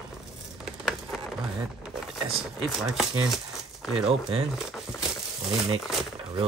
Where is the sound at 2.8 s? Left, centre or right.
Centre.